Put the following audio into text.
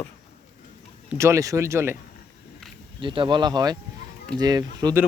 জলে, শরীর জলে, যেটা বলা হয় যে রোদের।